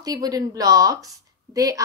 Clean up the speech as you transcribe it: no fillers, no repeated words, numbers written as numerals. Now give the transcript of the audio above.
The wooden blocks, they